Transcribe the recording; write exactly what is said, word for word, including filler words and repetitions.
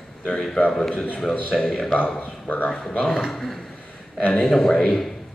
The Republicans will say about Barack Obama. And in a way,